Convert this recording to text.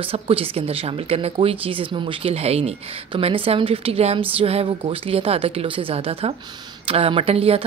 सब कुछ इसके अंदर शामिल करना है, कोई चीज़ इसमें मुश्किल है ही नहीं। तो मैंने 750 ग्राम्स जो है वो गोश्त लिया था, आधा किलो से ज़्यादा था मटन लिया था।